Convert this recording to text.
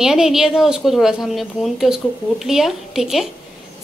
धनिया ले लिया था, उसको थोड़ा सा हमने भून के उसको कूट लिया, ठीक है।